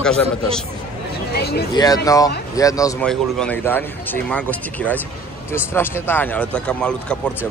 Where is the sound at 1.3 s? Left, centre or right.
Left.